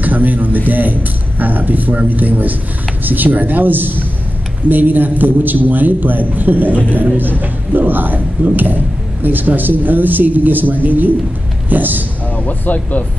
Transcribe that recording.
Come in on the day before everything was secure. That was maybe not what you wanted, but that was a little odd. Okay. Next question. Let's see if we can get somebody new. You. Yes. What's like the